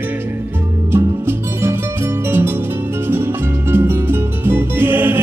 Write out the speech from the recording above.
(no speech)